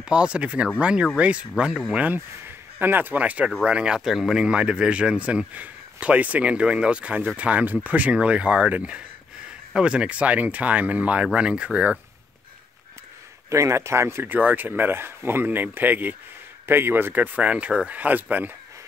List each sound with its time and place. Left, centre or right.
0.0 s a man's voice: centre
13.5 s speech: right